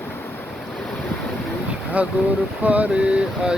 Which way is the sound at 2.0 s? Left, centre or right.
Right.